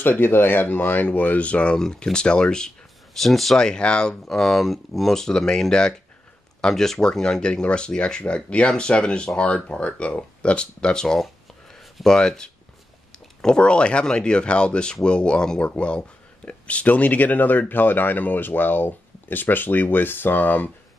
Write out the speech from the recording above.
Idea that I had in mind was Constellars. Since I have most of the main deck, I'm just working on getting the rest of the extra deck. The M7 is the hard part, though. That's all. But overall, I have an idea of how this will work well. Still need to get another Paladynamo as well, especially with